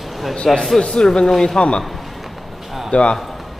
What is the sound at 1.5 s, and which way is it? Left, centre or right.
Speech, left.